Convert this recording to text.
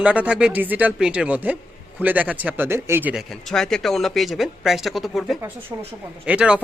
ওড়নাটা থাকবে ডিজিটাল প্রিন্টের মধ্যে, খুলে দেখাচ্ছি আপনাদের। এই যে দেখেন, 6 হাতে একটা ওড়না পেয়ে যাবেন। প্রাইসটা কত পড়বে? 1650। এটার অফার।